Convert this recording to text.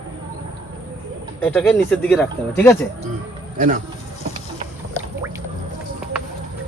এটাকে নিচের দিকে রাখতে হবে, ঠিক আছে? এ না।